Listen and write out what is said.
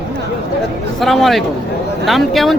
আসসালামু আলাইকুম। দাম কেমন?